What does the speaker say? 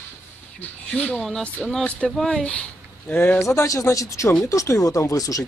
Чуть-чуть. Все, у нас оно остывает. Задача, значит, в чем? Не то, что его там высушить.